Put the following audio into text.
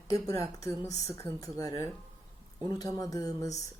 Bıraktığımız sıkıntıları, unutamadığımız